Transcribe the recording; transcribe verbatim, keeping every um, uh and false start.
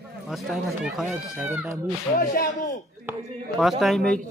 First time धोखा है, second time बहुत आसान है। First time.